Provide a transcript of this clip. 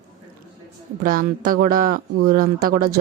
ఇప్పుడు అంతా కూడా ఊరంతా కూడా.